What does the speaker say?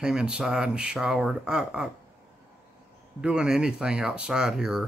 Came inside and showered. I doing anything outside here.